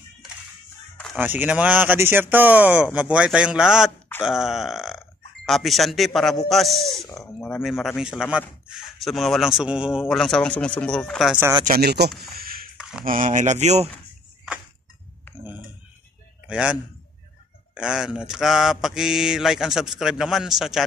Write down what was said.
Sige na mga kadisyerto, mabuhay tayong lahat. Happy Sunday para bukas. Maraming maraming salamat sa mga walang sawang sumusuporta sa channel ko. I love you. Ayan. Ayan. At saka paki-like and subscribe naman sa channel.